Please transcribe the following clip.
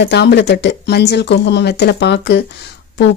தாம்பூலத்தட்டு, மஞ்சள் குங்குமம் வெத்தலை பாக்கு பூ.